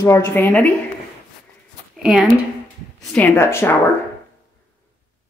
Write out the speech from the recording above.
Large vanity and stand-up shower.